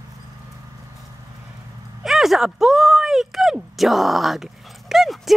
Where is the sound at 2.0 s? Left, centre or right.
Centre.